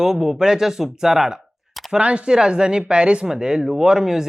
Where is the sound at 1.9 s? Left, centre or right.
Right.